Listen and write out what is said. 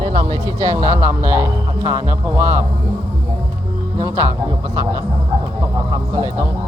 ได้รำในที่แจ้งนะรำในอาคารนะ เพราะว่า เนื่องจากมีอุปสรรคนะฝนตกนะครับก็เลยต้อง